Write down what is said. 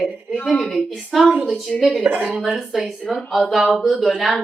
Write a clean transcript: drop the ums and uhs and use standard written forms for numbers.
Dediğim gibi İstanbul içinde bile kurumların sayısının azaldığı dönem.